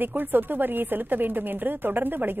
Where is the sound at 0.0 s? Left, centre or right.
Right.